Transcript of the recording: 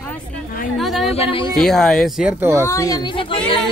Ah, sí. No, también para mujeres. Hija, es cierto, así.